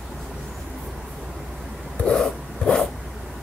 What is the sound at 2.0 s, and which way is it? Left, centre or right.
Zipper, centre.